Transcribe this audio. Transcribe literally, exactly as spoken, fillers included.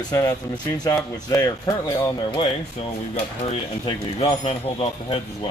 Sent out to the machine shop, which they are currently on their way, so we've got to hurry and take the exhaust manifolds off the heads as well.